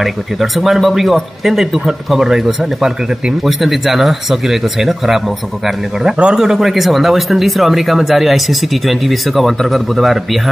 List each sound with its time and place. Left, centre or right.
0.0 s speech: centre